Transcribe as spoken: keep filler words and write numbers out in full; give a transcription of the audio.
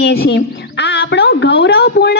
છીએ. આ આપણો ગૌરવપૂર્ણ.